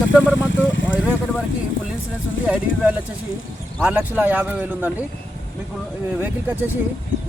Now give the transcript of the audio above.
September month 21 వరకు full insurance ఉంది. IDV value వచ్చేసి 6,50,000 ఉందండి. మీకు వెహికల్కి వచ్చేసి.